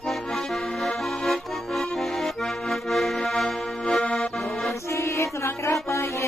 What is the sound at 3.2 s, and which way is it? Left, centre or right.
Music, centre.